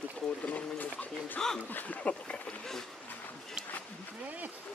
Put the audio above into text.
ចូលទៅនោះមិញឈាម។